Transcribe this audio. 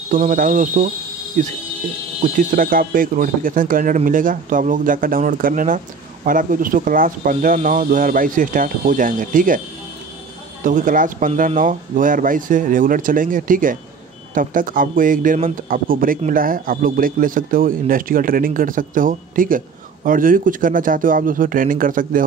तो मैं बता दूं दोस्तों, इस कुछ इस तरह का आपको एक नोटिफिकेशन कैलेंडर मिलेगा, तो आप लोग जाकर डाउनलोड कर लेना। और आपके दोस्तों क्लास 15/9/2022 से स्टार्ट हो जाएंगे, ठीक है। तो आपकी क्लास 15/9/2022 से रेगुलर चलेंगे, ठीक है। तब तक आपको 1-1.5 मंथ आपको ब्रेक मिला है, आप लोग ब्रेक ले सकते हो, इंडस्ट्रियल ट्रेनिंग कर सकते हो, ठीक है। और जो भी कुछ करना चाहते हो आप दोस्तों ट्रेनिंग कर सकते हो।